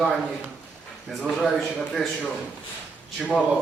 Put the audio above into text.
Незважаючи на те, що чимало.